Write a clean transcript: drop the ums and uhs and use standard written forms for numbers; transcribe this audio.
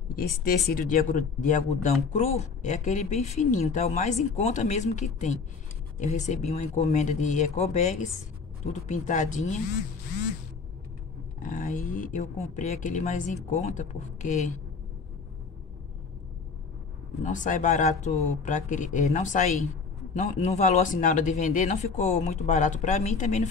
E esse tecido de algodão cru é aquele bem fininho, tá? O mais em conta mesmo que tem. Eu recebi uma encomenda de ecobags, tudo pintadinha. Aí eu comprei aquele mais em conta, porque não sai barato pra aquele, não sai, não, no valor assim na hora de vender, não ficou muito barato pra mim, também não.